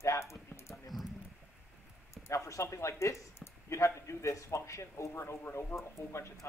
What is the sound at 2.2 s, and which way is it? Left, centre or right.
Speech, left.